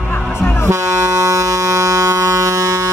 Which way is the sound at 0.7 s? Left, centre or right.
Right.